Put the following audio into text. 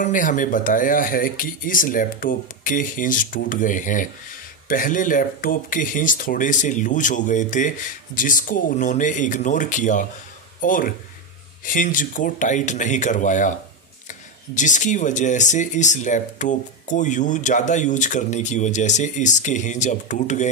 ने हमें बताया है कि इस लैपटॉप के हिंज टूट गए हैं। पहले लैपटॉप के हिंज थोड़े से लूज हो गए थे, जिसको उन्होंने इग्नोर किया और हिंज को टाइट नहीं करवाया, जिसकी वजह से इस लैपटॉप को ज़्यादा यूज करने की वजह से इसके हिंज अब टूट गए।